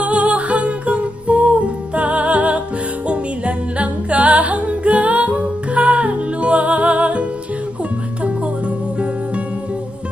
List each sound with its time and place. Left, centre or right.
0.0 s music: right